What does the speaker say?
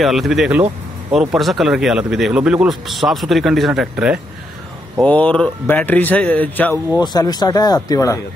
हालत भी देख लो और ऊपर से कलर की हालत भी देख लो, बिल्कुल साफ सुथरी कंडीशन ट्रैक्टर है। और बैटरी से वो सेल्फ स्टार्ट है हाथी वाला।